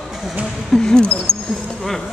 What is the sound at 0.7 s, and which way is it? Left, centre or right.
Speech, centre.